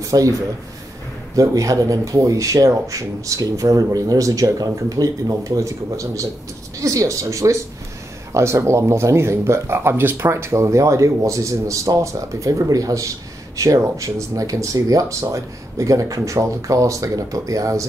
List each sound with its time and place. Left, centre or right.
0.0 s a man's voice: right